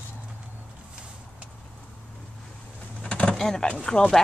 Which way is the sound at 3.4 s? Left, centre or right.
Centre.